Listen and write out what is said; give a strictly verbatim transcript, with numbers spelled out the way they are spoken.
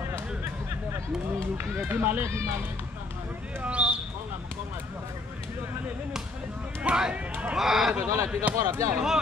ဒီမှာလေဒီမှာလေ ကောင်းလားမကောင်းလား တော့လည်းဒီတော့တော့ပြောင်း။